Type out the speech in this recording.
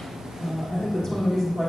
I think that's one of the reasons why